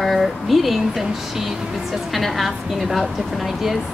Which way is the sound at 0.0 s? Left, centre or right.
Centre.